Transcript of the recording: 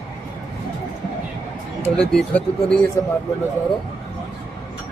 તમને દેખાતું તો નહીં હશે બહારનો નજારો.